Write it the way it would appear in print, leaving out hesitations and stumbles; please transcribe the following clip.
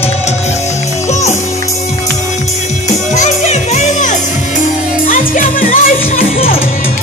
Thank you very much. আজকে আমার life সার্থক।